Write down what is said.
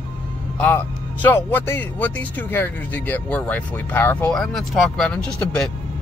So what these two characters did get were rightfully powerful, and let's talk about them just a bit.